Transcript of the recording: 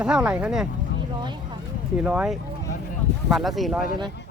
เท่าไหร่ครับเนี่ย 400ค่ะ 400บัตรละ400ใช่ไหม?